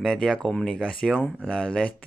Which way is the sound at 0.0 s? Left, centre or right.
Centre.